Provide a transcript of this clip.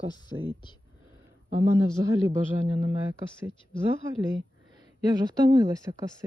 косить. А в мене взагалі бажання немає косить. Взагалі. Я вже втомилася косити.